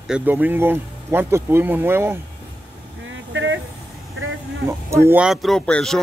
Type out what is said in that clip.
El domingo, ¿cuántos tuvimos nuevos? Tres, no, cuatro personas.